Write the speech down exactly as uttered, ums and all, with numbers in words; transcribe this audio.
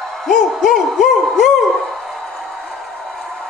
Woo, woo, woo, woo!